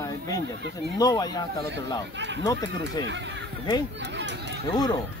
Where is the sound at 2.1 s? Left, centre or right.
Right.